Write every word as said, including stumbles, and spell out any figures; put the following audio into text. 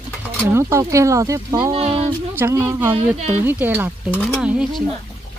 Nó tao kêu là thế bao chẳng nó họ vừa tự cái chè là tự nó hết chị.